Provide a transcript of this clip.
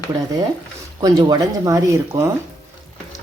கூடாது, கொஞ்சம் உடஞ்ச மாதிரி இருக்கும்.